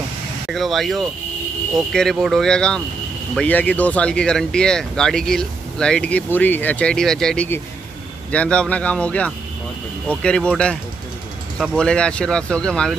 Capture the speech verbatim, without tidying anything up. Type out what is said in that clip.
देख लो भाइयों, okay report हो गया काम। भैया की दो साल की गारंटी है गाड़ी की, लाइट की पूरी, H I D H I D की। जैन साहब अपना काम हो गया, ओके रिपोर्ट है, सब बोलेगा आशीर्वाद से हो गया। महावीर।